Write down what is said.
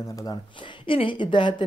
എന്നുള്ളതാണ്. ഇനി ഇദ്ദേഹത്തിന്